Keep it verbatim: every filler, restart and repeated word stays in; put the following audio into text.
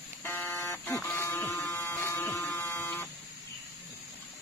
(no speech)